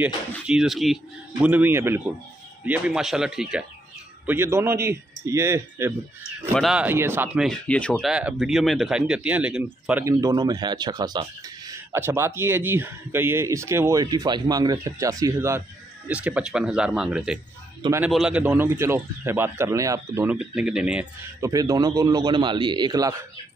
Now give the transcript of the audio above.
ये चीज़ इसकी गुंदवी है बिल्कुल, ये भी माशाल्लाह ठीक है। तो ये दोनों जी, ये बड़ा, ये साथ में ये छोटा है। अब वीडियो में दिखाई नहीं देती हैं, लेकिन फ़र्क इन दोनों में है अच्छा खासा। अच्छा, बात ये है जी कि ये इसके वो 85 मांग रहे थे, 85,000, इसके 55,000 मांग रहे थे। तो मैंने बोला कि दोनों की चलो बात कर लें, आप दोनों कितने के देने हैं। तो फिर दोनों को उन लोगों ने मान लिए 1 लाख।